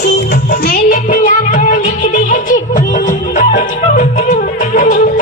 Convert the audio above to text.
मैंने पिया को लिख दी है चिट्ठी।